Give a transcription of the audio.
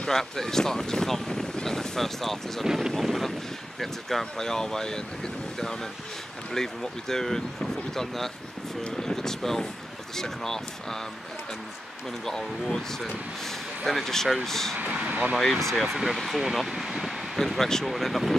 Scrap that is starting to come in the first half. There's only one winner. We had to go and play our way and get the ball down and believe in what we do, and I thought we'd done that for a good spell of the second half, and went and got our rewards. And then it just shows our naivety. I think we have a corner, go to play short and end up in